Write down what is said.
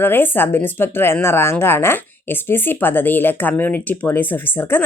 Sub inspector എന്ന റാങ്കാണ് SPC പദ്ധതിയിൽ community police ഓഫീസർക്ക്.